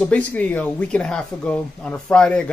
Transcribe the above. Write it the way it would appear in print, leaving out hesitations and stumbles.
So basically a week and a half ago on a Friday, I got